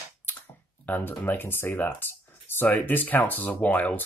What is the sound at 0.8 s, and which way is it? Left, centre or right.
Speech, left.